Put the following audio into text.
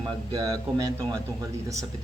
Magkomento nga tungkol dito sa